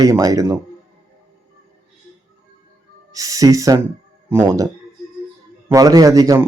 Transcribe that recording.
യുമായിരുന്നു. Season 3 വളരെയധികം.